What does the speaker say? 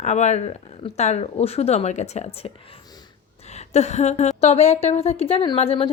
আবার তার ওষুধও আমার কাছে আছে। তো তবে একটা কথা কি জানেন, মাঝে মাঝে।